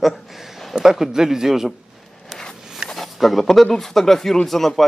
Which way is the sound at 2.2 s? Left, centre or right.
Centre.